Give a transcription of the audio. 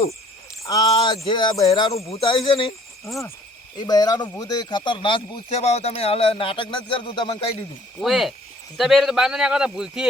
આ જે આ બહેરાનું ભૂત આવ્યું છે ને, એ બહેરાનું ભૂત એ ખતરનાક ભૂત છે બાબા. તમે હાલ નાટક નથી કરતું, તમને કહી દીધું. ઓએ, તમે તો બાર ના કરતા ભૂલથી.